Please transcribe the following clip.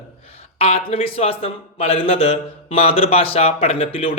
ആത്മവിശ്വാസം വളരുന്നത് മാതൃഭാഷാ പഠനത്തിലൂടെ.